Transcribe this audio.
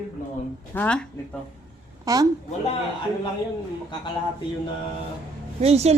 Noon. Ha? Nito. Ang? Wala, ano lang yun, makakalahati yun na Windshield.